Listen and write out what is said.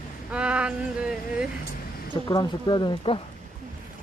아, 안 돼. 100g씩 빼야 되니까.